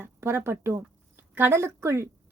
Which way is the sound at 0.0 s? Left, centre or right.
Right.